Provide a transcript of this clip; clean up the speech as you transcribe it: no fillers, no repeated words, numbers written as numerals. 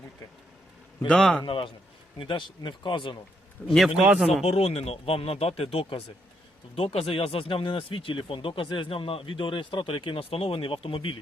Будьте. Да. Належним. Ніде ж не вказано. Не Що мені вказано. заборонено вам надати докази. Докази я зазняв не на свій телефон, докази я зняв на відеореєстратор, який настановлений в автомобілі.